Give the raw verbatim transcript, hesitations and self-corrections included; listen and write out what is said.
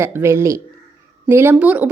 വെള്ളി. നിലമ്പൂർ.